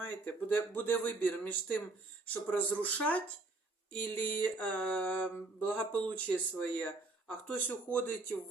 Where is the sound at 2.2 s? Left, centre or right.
Centre.